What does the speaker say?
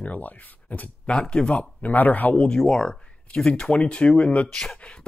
In your life and to not give up, no matter how old you are. If you think 22 in the